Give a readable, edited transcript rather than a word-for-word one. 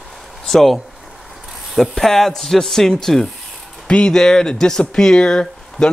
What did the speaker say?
So the pads just seem to be there to disappear. They're